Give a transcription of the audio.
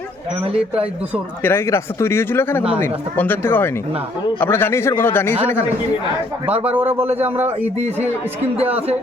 Family প্রায় 200। এর আগে কি রাস্তা তৈরি হয়েছিল এখানে কোনোদিন? পঞ্চায়েত থেকে হয়নি? না। আপনারা জানিয়েছেন, কোথাও জানিয়েছেন এখানে? বারবার ওরা বলে যে আমরা দিয়েছি, স্কিম দেওয়া আছে।